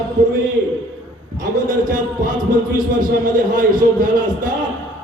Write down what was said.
पूर्वी अगोदरच्या 5-25 वर्षामध्ये हा हिशोब झाला असता.